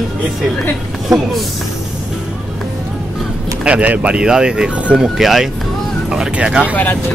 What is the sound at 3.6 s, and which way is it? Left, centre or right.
Speech, right.